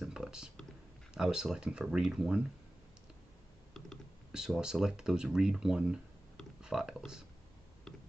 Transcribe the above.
Inputs. I was selecting for read 1, so I'll select those read 1 files.